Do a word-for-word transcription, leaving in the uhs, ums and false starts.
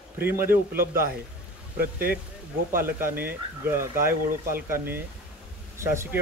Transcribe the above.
फ्रीमध्ये उपलब्ध आहे. प्रत्येक गोपालकाने, ग गाय वळू पालकाने शासकीय.